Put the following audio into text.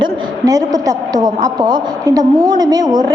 நெருப்பு தத்துவம். அப்போது இந்த மூணுமே ஒரே.